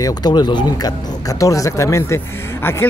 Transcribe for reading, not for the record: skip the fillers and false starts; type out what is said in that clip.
Octubre del 2014 exactamente. Aquel